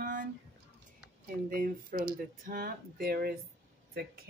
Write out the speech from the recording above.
And then from the top there is the